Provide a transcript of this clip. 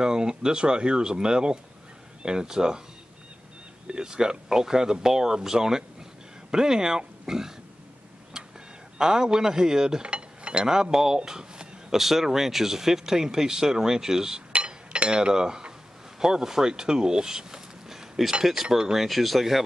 This right here is a metal, and it's got all kinds of barbs on it. But anyhow, I went ahead and I bought a set of wrenches, a 15-piece set of wrenches at Harbor Freight Tools. These Pittsburgh wrenches, they have